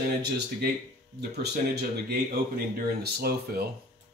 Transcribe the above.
Percentage is the percentage of the gate opening during the slow fill.